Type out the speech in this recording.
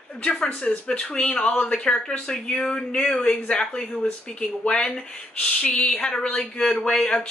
differences between all of the characters, so you knew exactly who was speaking when. She had a really good way of